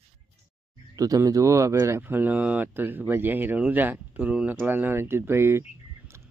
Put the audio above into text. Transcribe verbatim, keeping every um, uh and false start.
તો તમે જુઓ, આપણે રાઇફલના અત્યારે જ્યાં રણુજા, તો નકલાના રણજીતભાઈ.